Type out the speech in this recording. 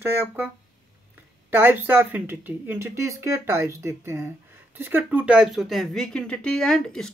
है आपका types of entity. Entities के टाइप्स देखते हैं तो इसके टू टाइप्स होते हैं, weak entity and.